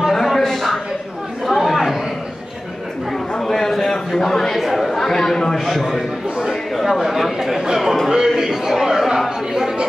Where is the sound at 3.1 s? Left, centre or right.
Centre.